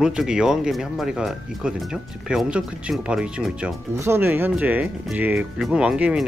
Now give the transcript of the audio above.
오른쪽에 여왕개미 한 마리가 있거든요. 배 엄청 큰 친구 바로 이 친구 있죠. 우선은 현재 이제 일본 왕개미는